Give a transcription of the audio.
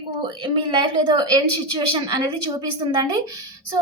మీ లైఫ్లో ఏదో end situation అనేది చూపిస్తుందండి. సో.